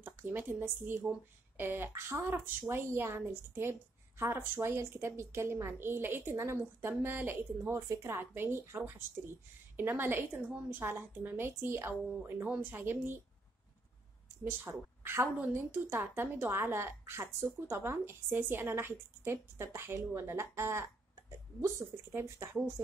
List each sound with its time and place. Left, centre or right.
0.0 s a woman's voice: right
7.7 s a woman's voice: right
14.4 s a woman's voice: right